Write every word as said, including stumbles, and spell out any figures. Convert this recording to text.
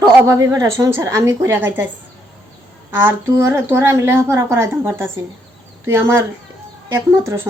অভাবী বেটা সংসার আমি কইরা খাইতাছি, আর তোর তোর আমি লেখাপড়া করাইতাম পারতাছি না, তুই আমার একমাত্র।